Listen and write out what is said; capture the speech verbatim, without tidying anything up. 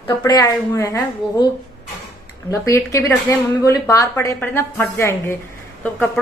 कपड़े आए हुए हैं, वो लपेट के भी रखने हैं। मम्मी बोली बाहर पड़े पड़े ना फट जाएंगे, तो कपड़ों।